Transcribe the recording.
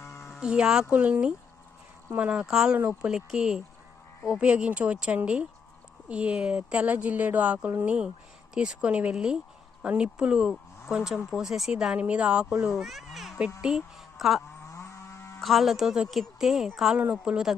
ఈ ఆకుల్ని మన కాళ్ళ నొప్పులకి ఉపయోగించవచ్చండి. ఈ తెల్ల జిల్లేడు ఆకుల్ని తీసుకొని వెళ్ళి నిప్పులు కొంచెం పోసేసి దాని మీద ఆకులు పెట్టి కాళ్ళతో తొక్కితే కాళ్ళ నొప్పులు.